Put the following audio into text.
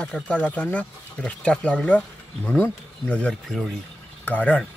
करता जाताना रस्त्यात लागलं म्हणून नजर फिरवली, कारण.